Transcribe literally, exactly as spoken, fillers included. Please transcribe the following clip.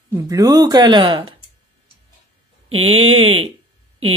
Blue color. A.